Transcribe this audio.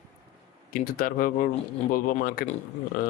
কিন্তু তারপর বলবো মার্কেট।